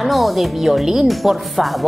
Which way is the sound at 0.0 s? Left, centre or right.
Centre.